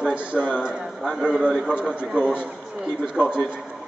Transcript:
This Land Rover Burghley cross-country course, Keeper's Cottage.